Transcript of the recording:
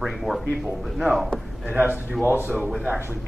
Bring more people, but no, it has to do also with actually.